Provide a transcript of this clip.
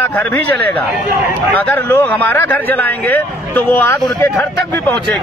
घर भी जलेगा। अगर लोग हमारा घर जलाएंगे तो वो आग उनके घर तक भी पहुंचेगी।